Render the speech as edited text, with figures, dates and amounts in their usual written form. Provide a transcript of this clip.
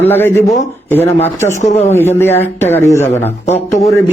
লাগাই দিব, এখানে মাছ চাষ করবো এবং এখান থেকে একটা গাড়িও যাবে না। অক্টোবরের।